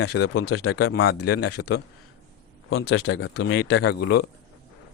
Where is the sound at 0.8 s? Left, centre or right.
Left.